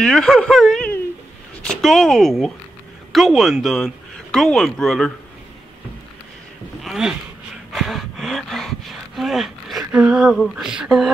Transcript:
Go! Go on, Don. Go on, brother.